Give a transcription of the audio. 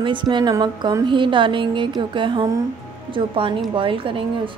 हम इसमें नमक कम ही डालेंगे क्योंकि हम जो पानी बॉईल करेंगे।